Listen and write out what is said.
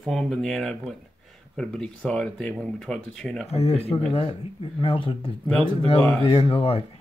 Formed and the anode went. Got a bit excited there when we tried to tune up on 30 Oh yes, look at that. It melted the glass. The envelope.